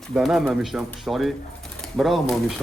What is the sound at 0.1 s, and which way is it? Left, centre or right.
Speech, centre.